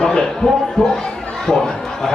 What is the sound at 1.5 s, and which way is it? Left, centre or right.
Speech, centre.